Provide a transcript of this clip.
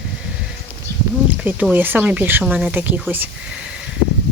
Ну, квітує. Саме більше в мене таких ось.